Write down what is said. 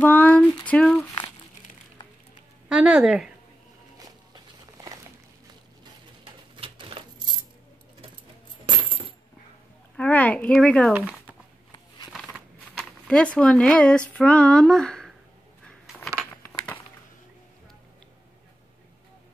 On to another. All right, here we go. This one is from